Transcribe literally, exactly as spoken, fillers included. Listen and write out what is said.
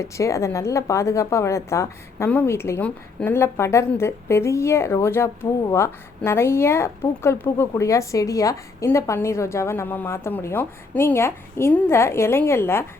வச்சு அதை நல்லா பாதுகாப்பாக வளர்த்தா நம்ம வீட்லேயும் நல்லா படர்ந்து பெரிய ரோஜா பூவாக நிறைய பூக்கள் பூக்கக்கூடிய செடியாக இந்த பன்னீர் ரோஜாவை நம்ம மாற்ற முடியும். நீங்கள் இந்த இலைங்களில்.